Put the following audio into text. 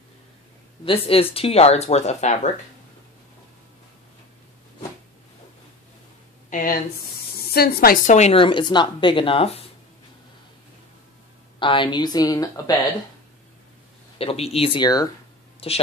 This is 2 yards worth of fabric. And since my sewing room is not big enough, I'm using a bed. It'll be easier to show.